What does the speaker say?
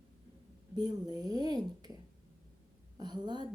Біленьке, гладеньке.